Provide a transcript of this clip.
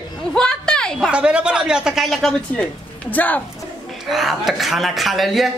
होतै। सवेरे बनाबिया त काल्हि लऽ छियै। जाओ। आब तऽ खाना खा लेलियै।